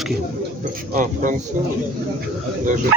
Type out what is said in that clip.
А, француз. Даже.